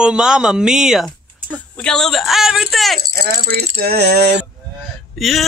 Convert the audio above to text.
Oh, mamma mia. We got a little bit of everything. Everything. Yeah.